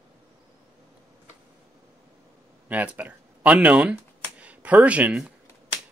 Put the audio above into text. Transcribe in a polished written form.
That's better. Unknown, Persian,